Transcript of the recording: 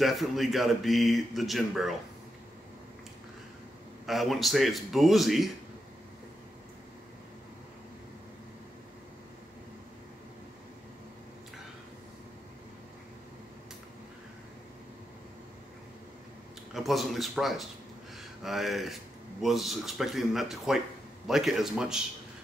Definitely got to be the gin barrel. I wouldn't say it's boozy. I'm pleasantly surprised. I was expecting not to quite like it as much.